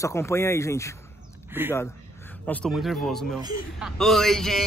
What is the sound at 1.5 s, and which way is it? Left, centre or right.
Speech, centre.